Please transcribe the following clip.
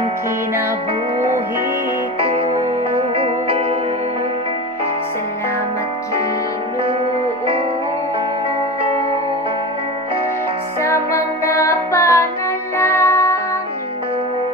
Kinabuhi ko. Salamat, Ginoo, sa mga panalangin mo.